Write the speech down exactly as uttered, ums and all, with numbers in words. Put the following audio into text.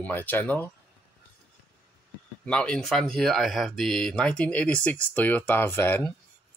My channel. Now in front here I have the nineteen eighty-six Toyota van.